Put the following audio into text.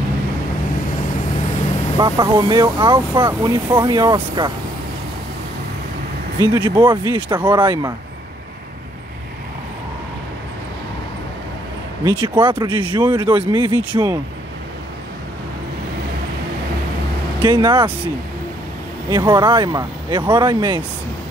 Papa Romeu Alfa Uniforme Oscar, vindo de Boa Vista, Roraima. 24 de junho de 2021. Quem nasce em Roraima é roraimense.